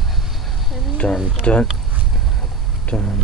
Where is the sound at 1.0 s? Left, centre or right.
Left.